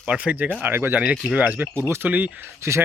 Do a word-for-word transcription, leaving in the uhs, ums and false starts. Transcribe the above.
Perfect জায়গা। আর একবার জানি না কীভাবে আসবে, পূর্বস্থলী স্টেশন।